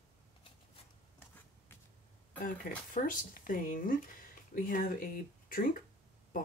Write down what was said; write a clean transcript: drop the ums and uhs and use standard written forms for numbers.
Okay, first thing, we have a drink.